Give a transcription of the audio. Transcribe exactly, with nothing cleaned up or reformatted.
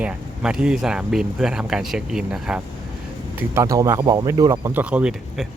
เนี่ยมาที่สนามบินเพื่อทำการเช็คอินนะครับ ถึงตอนโทรมาเขาบอกว่าไม่ดูหรอกผลตรวจโควิด